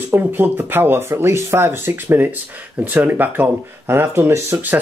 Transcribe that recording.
Unplug the power for at least 5 or 6 minutes and turn it back on, and I've done this successfully.